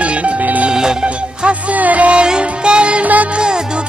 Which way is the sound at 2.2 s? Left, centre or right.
Right.